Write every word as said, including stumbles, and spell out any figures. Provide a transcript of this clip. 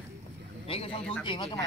Chỉ có sân thương chuyện thôi chứ mày.